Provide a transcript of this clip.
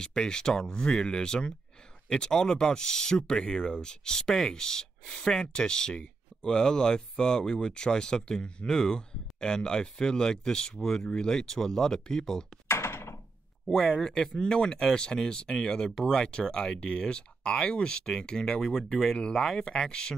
Based on realism. It's all about superheroes, space, fantasy. Well, I thought we would try something new, and I feel like this would relate to a lot of people. Well, if no one else has any other brighter ideas, I was thinking that we would do a live-action.